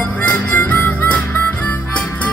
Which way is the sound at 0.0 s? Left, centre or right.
Left.